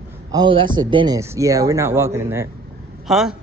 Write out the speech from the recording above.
Oh, that's a dentist. Yeah, we're not walking in there. Huh?